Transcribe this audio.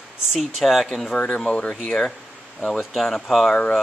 CTAC inverter motor here with Dynapar